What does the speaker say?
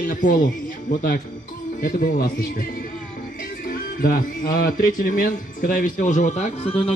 На полу. Вот так. Это была ласточка. Да. А третий элемент, когда я висел уже вот так, с одной ногой.